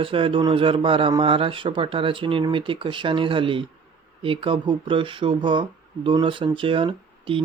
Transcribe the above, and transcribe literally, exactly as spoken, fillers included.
आहे दोन हजार बारा, महाराष्ट्र पठाराची निर्मिती कशाने झाली? एक भूप्रक्षोभ, दोन संचयन, तीन.